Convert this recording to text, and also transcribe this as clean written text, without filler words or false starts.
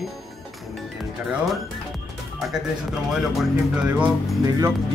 En el cargador. Acá tenés otro modelo, por ejemplo, de Glock.